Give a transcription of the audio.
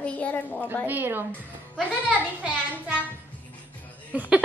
Era nuova. È vero. Guardate la differenza.